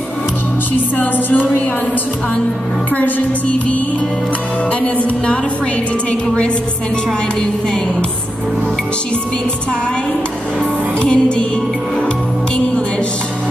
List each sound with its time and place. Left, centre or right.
0.9 s music: left
2.9 s music: left
11.0 s music: centre